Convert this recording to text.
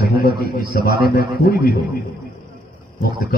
चाहूंगा कि इस जमाने में कोई भी हो, वक्त।